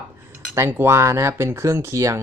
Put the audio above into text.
แตงกวานะครับเป็นเครื่องเคียง